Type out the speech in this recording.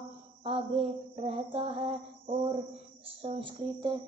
आगे रहता है और संस्कृत।